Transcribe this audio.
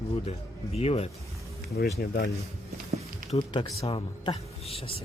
Буде біле, ближнє, дальнє. Тут так само. Та, щас.